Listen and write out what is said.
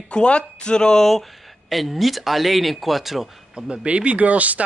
Quattro. En niet alleen in Quattro, want mijn baby girl staat.